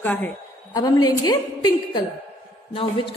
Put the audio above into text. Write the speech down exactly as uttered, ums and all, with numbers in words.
है। अब हम लेंगे pink colour. Now which